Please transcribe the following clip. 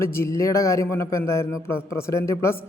ജില്ലയുടെ കാര്യം പറഞ്ഞപ്പോൾ എന്തായിരുന്നു? President plus.